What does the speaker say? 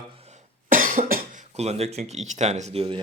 kullanacak çünkü iki tanesi diyordu.